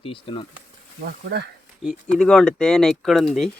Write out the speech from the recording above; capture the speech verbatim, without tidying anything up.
తీస్తున్నాం. మాకు కూడా. ఇ- ఇదిగోండి తేనె ఇక్కడుంది.